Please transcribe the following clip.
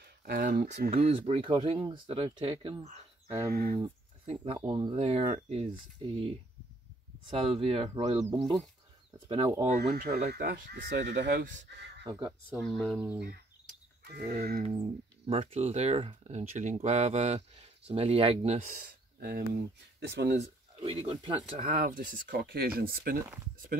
Some gooseberry cuttings that I've taken. I think that one there is a Salvia Royal Bumble that's been out all winter like that, the side of the house. I've got some myrtle there and Chilean guava, some Elaeagnus. This one is a really good plant to have. This is Caucasian spinach.